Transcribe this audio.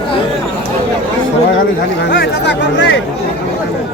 সবাই খালি খালি।